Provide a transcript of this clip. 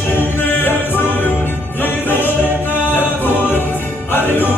Aleluia.